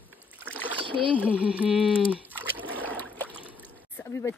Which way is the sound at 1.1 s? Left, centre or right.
Centre.